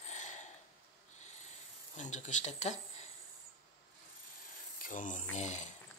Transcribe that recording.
満足したか？今日もね。